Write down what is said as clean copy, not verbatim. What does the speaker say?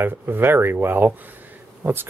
Very well. Let's